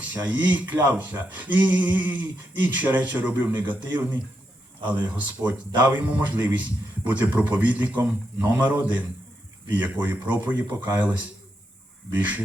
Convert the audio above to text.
І клявся, і інші речі робив негативні. Але Господь дав йому можливість бути проповідником номер один, від якої проповіді покаялась більше.